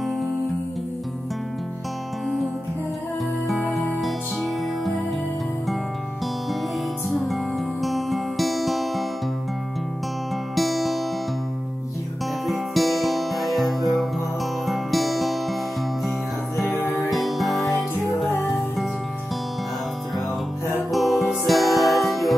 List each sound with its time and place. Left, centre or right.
4.0 s music: centre
7.1 s music: centre
10.5 s music: centre
12.4 s music: centre
16.7 s music: left
17.1 s music: centre
20.9 s music: centre